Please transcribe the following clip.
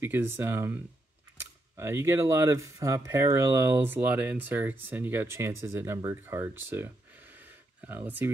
Because you get a lot of parallels, a lot of inserts, and you got chances at numbered cards. So let's see.